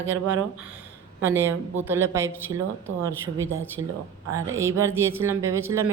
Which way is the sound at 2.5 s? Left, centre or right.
Right.